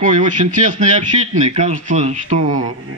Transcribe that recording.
Очень тесный и общительный. Кажется, что